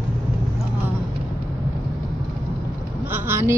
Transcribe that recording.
Oo. Maani.